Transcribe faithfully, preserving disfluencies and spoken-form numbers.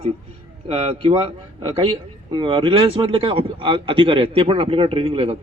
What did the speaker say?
असतील अ, किंवा अ, काही रिलायन्समधले काही ऑफ- अ- अधिकारी आहेत, ते पण आपल्याकडे ट्रेनिंगला येतात.